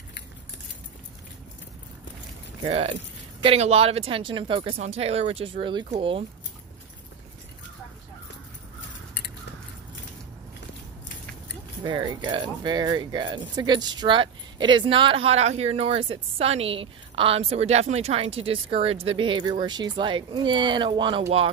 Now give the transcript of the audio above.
Good. Getting a lot of attention and focus on Taylor, which is really cool. Very good, very good. It's a good strut. It is not hot out here, nor is it sunny. So we're definitely trying to discourage the behavior where she's like, yeah, I don't want to walk.